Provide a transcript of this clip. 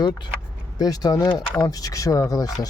4, 5 tane amfi çıkışı var arkadaşlar.